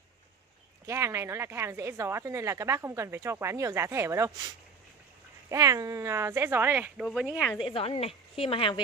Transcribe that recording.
Cái hàng này nó là cái hàng dễ gió cho nên là các bác không cần phải cho quá nhiều giá thể vào đâu. Cái hàng rễ gió này này, đối với những hàng rễ gió này này, khi mà hàng về.